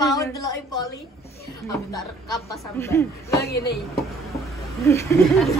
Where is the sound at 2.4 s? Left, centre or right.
Centre.